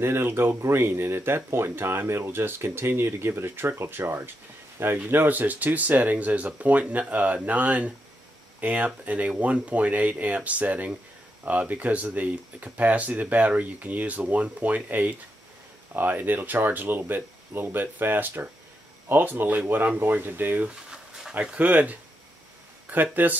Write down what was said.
Then it'll go green, and at that point in time it'll just continue to give it a trickle charge. Now you notice there's two settings. There's a 0.9 amp and a 1.8 amp setting. Because of the capacity of the battery, you can use the 1.8 and it'll charge a little bit faster. Ultimately, what I'm going to do, I could cut this